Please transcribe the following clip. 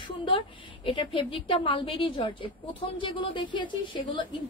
সুন্দর। এটা ফেব্রিকটা mulberry georgette. প্রথম যেগুলো দেখিয়েছি সেগুলো।